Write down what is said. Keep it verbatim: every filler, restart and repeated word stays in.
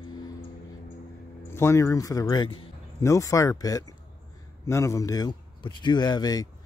Plenty of room for the rig. No fire pit. None of them do. But you do have a